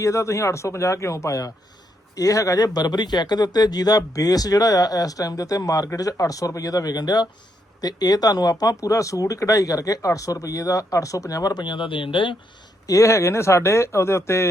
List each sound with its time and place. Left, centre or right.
0.0 s speech: left
2.7 s speech: left
12.9 s speech: left